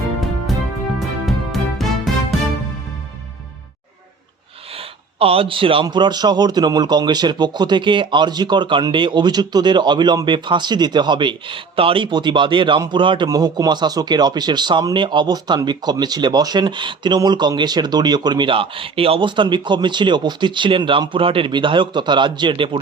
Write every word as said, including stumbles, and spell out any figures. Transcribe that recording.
আজ রামপুরহাট শহর তৃণমূল কংগ্রেসের পক্ষ থেকে আরজিকর কাণ্ডে অভিযুক্তদের অবিলম্বে ফাঁসি দিতে হবে, তারই প্রতিবাদে রামপুরহাট মহকুমা শাসকের অফিসের সামনে অবস্থান বিক্ষোভ মিছিলে বসেন তৃণমূল কংগ্রেসের দলীয় কর্মীরা। এই অবস্থান বিক্ষোভ মিছিলে উপস্থিত ছিলেন রামপুরহাটের বিধায়ক তথা রাজ্যের ডেপুটি।